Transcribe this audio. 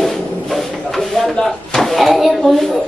La gente anda.